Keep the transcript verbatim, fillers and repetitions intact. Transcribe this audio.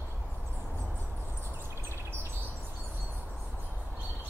(no speech)